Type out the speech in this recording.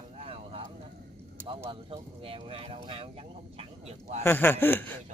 Bỏ qua thuốc gheo hai đâu hai vắng hút sẵn vượt qua.